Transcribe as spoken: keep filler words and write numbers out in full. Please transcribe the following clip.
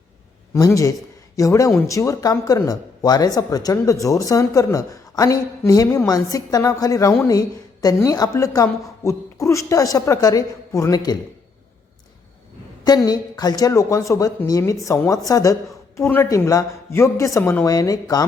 म्हणजेच एवढ्या उंचीवर काम करणं, वाऱ्याचा प्रचंड जोर सहन करणं आणि नेहमी मानसिक तणावाखाली राहूनही त्यांनी आपलं काम उत्कृष्ट अशा प्रकारे पूर्ण केलं. त्यांनी खालच्या लोकांसोबत नियमित संवाद साधत पूर्ण टीमला योग्य समन्वयाने काम.